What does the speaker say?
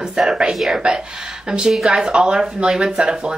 Setup right here, but I'm sure you guys all are familiar with Cetaphil.